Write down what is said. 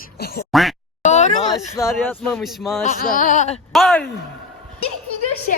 Doğru mu? Maaşlar yatmamış maaşlar. Aa. İlk video şey.